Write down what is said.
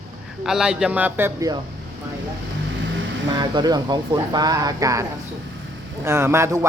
อะไรจะมาแป๊บเดียว มาก็เรื่องของฝนฟ้าอากาศ มาทุกวัน